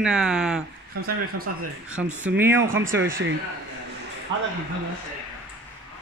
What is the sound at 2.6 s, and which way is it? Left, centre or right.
Speech, right.